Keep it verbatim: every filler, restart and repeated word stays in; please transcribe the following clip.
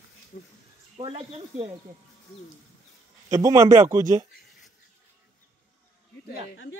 Kola chemsheke. Hebu mwambie akuje. Ambia.